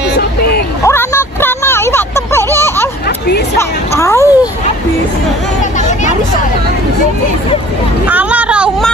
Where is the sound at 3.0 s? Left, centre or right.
Left.